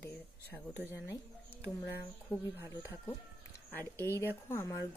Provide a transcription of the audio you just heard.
স্বাগত জানাই। তোমরা খুবই ভালো থাকো। আর এই দেখো আমার।